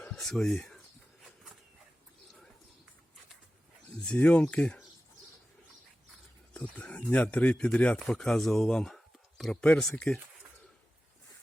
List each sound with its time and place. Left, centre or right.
0.1 s speech: centre
4.0 s speech: centre
6.5 s speech: centre
7.9 s speech: centre